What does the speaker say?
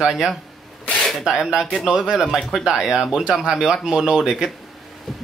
Cho anh nhé. Hiện tại em đang kết nối với là mạch khuếch đại 420W mono để kết.